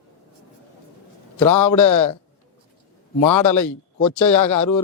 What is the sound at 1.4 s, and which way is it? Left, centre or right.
Speech, centre.